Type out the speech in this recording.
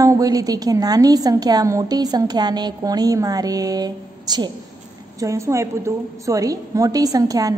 હું બોલી હતી કે નાની સંખ્યા મોટી સંખ્યાને કોણી મારે છે. જો અહીંયા શું આપ્યું હતું? સોરી, મોટી સંખ્યા.